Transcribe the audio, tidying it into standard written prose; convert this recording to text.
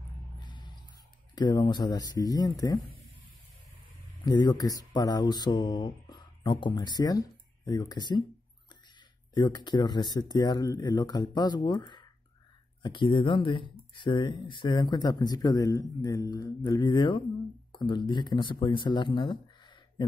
Que vamos a dar siguiente. Le digo que es para uso no comercial. Le digo que sí. Le digo que quiero resetear el local password. Aquí de dónde. Se dan cuenta al principio del video, cuando le dije que no se podía instalar nada.